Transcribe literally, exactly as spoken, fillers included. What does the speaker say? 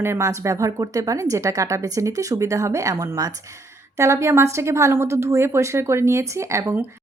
মাছ ব্যবহার করতে পারেন, যেটা কাটা বেছে নিতে সুবিধা হবে এমন মাছ। তেলাপিয়া মাছটাকে ভালো মতো ধুয়ে পরিষ্কার করে নিয়েছি এবং